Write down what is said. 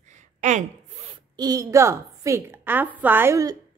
And E G, fig. આ five.